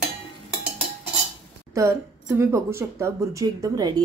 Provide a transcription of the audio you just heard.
तर तुम्ही बघू शकता, भुर्जी एकदम रेडी.